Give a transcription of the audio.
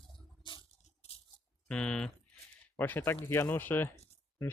Właśnie takich Januszy mi